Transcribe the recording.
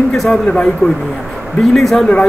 के साथ लड़ाई कोई नहीं है, बिजली के साथ लड़ाई।